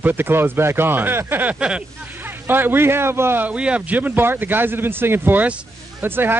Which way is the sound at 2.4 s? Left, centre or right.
Right.